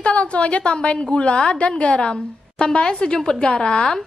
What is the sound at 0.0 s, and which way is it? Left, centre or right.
A woman's voice, left.